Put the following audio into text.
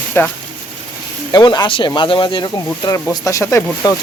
এমন আসে মাঝে মাঝে এরকম ভুট্টার বস্তার সাথে ভুট্টাও।